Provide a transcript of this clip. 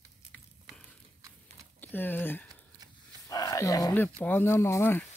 Ces cov liaj pov nyob no na.